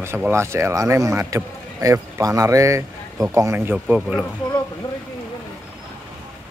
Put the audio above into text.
11 CLA-ne madhep, planare bokong ning jaba, bolo.